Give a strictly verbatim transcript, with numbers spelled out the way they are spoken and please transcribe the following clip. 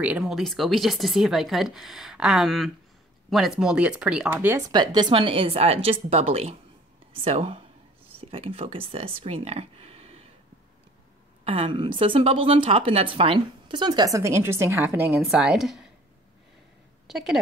Create a moldy SCOBY just to see if I could. Um, when it's moldy, it's pretty obvious, but this one is uh, just bubbly. So see if I can focus the screen there. Um, so some bubbles on top, and that's fine. This one's got something interesting happening inside. Check it out.